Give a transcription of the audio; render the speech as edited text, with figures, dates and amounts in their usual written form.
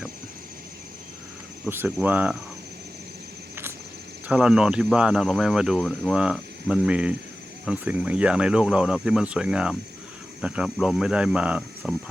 รู้สึกว่า ถ้าเรานอนที่บ้านนะเราไม่มาดูว่ามันมีบางสิ่งบางอย่างในโลกเรานะที่มันสวยงาม นะครับ เราไม่ได้มาสัมผัส